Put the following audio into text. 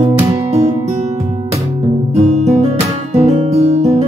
(no speech)